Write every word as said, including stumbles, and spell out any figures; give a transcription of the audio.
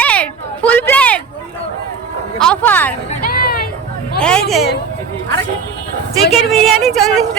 Full plate offer. এই যে chicken biryani চল্লিশ।